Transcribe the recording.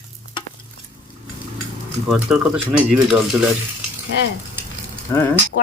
ভর্তার কথা শুনে জিভে জল চলে আসে। হ্যাঁ। হ্যাঁ।